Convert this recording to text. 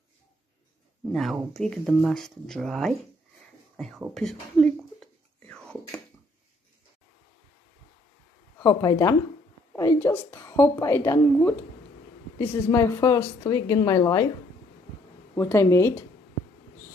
Now wig must dry. I hope it's really good. I hope. Hope I done. I just hope I done good. This is my first wig in my life. What I made.